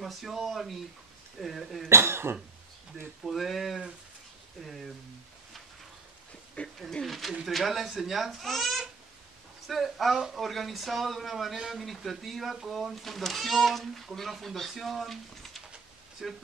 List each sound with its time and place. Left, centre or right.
0.0 s speech: centre
1.9 s speech: right
3.3 s speech: centre
6.6 s speech: left
7.1 s speech: centre